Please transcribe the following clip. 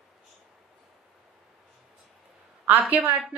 आपके पार्टनर।